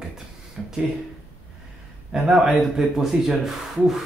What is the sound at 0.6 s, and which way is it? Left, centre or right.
Speech, centre.